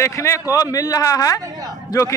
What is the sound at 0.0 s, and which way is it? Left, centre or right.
Speech, left.